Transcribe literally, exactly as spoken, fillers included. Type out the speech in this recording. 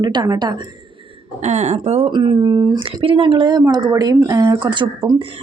കൊണ്ടിട്ടാണ് കേട്ടോ. അപ്പോൾ പിന്നെ ഞങ്ങൾ മുളക് പൊടിയും കുറച്ച് ഉപ്പും.